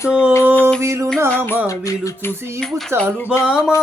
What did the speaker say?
వీలునామా వీలు చూసి ఇవ్వు చాలు భామ.